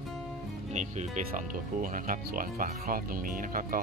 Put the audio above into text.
นี่คือเกสรตัวผู้นะครับ ส่วนฝาครอบตรงนี้นะครับก็